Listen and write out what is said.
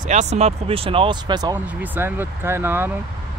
Das erste Mal probiere ich den aus. Ich weiß auch nicht, wie es sein wird. Keine Ahnung.